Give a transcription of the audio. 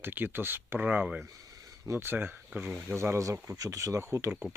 Такі то справи. Ну, це кажу, я зараз закручу сюди хуторку.